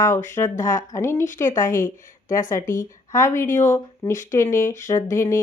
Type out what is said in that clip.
श्रद्धा आणि निष्ठेत आहे. त्यासाठी हा व्हिडिओ निष्ठेने, श्रद्धेने.